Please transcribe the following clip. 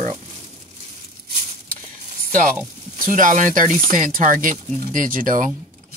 So, $2.30 Target digital.